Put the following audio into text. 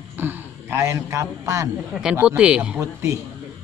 Kain kapan. Kain putih. Putih.